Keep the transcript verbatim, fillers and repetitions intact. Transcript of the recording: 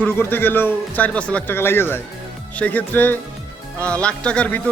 শুরু করতে গেলেও চার পাঁচ লাখ টাকা লাগে যায়। সেক্ষেত্রে লাখ টাকার ভিতর।